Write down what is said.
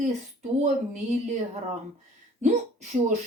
100 мг. Ну що ж,